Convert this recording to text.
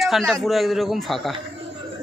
মাঝখানটা পুরো একরকম ফাঁকা।